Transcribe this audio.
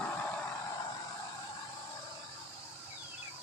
(no speech)